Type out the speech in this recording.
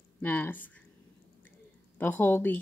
Mask. The whole